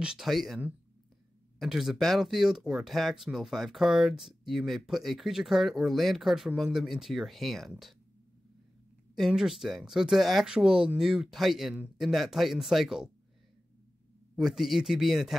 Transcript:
Titan enters the battlefield or attacks, mill 5 cards. You may put a creature card or land card from among them into your hand. Interesting. So it's an actual new Titan in that Titan cycle with the ETB and attack.